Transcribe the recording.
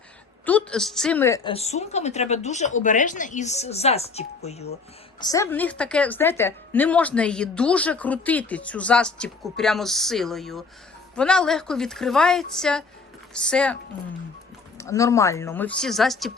Тут з цими сумками треба дуже обережно із застібкою. Це в них таке, знаєте, не можна її дуже крутити, цю застібку прямо з силою. Вона легко відкривається, все нормально. Ми всі застібки.